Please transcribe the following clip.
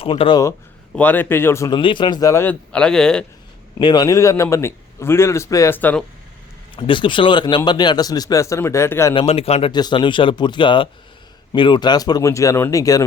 తీసుకుంటారో వారే పే చేయాల్సి ఉంటుంది ఫ్రెండ్స్. అలాగే నేను అనిల్ గారి నెంబర్ని వీడియోలో డిస్ప్లే చేస్తాను. డిస్క్రిప్షన్లో వారికి నెంబర్ని, అడ్రస్ని డిస్ప్లే చేస్తాను. మీరు డైరెక్ట్గా ఆ నెంబర్ని కాంటాక్ట్ చేస్తున్న అన్ని విషయాలు పూర్తిగా మీరు ట్రాన్స్పోర్ట్ గురించి కానివ్వండి, ఇంకేదైనా.